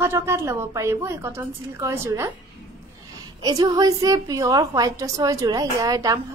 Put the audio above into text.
টকাত ল'ব পাৰিব এই কটন চিল্কৰ যোৰা। এইযোৰ হৈছে পিয়ৰ হোৱাইট টচৰ যোৰা। ইয়াৰ দাম।